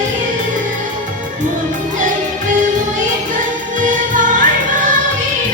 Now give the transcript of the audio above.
முன்னன்பு உயிர் தந்து வாழ்வாகினாய்.